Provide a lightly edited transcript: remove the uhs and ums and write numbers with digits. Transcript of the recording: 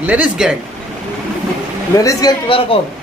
Ladies gang, ladies gang, কিবা এটা কওক।